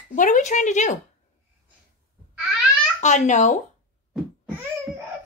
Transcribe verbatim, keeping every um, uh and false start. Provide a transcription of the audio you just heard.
What are we trying to do? Uh, no.